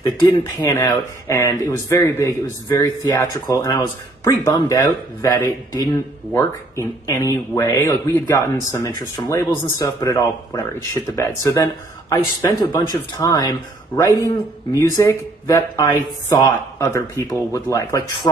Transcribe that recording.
That didn't pan out, and it was very big, it was very theatrical, and I was pretty bummed out that it didn't work in any way. Like, we had gotten some interest from labels and stuff, but it all, whatever, it shit the bed. So then I spent a bunch of time writing music that I thought other people would like. Like